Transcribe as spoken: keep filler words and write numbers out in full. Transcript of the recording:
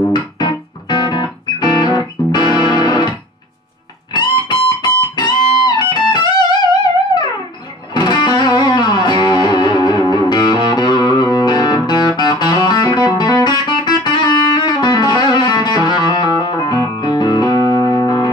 (no speech)